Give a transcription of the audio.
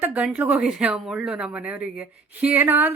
ಗಂಟ್ಲಿಗೆ ಹೋಗಿದೆ ಆ ಮುಳ್ಳು ನಮ್ಮ ಮನೆಯವರಿಗೆ. ಏನಾದರೂ.